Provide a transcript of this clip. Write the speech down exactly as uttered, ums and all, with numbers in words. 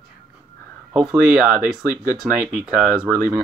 Hopefully uh, they sleep good tonight because we're leaving.